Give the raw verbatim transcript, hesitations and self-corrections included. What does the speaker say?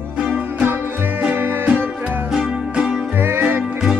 Una letra de